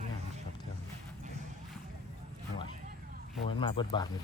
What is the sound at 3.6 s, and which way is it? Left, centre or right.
Speech, centre.